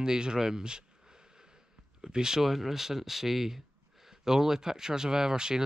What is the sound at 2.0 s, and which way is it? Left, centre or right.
Speech, centre.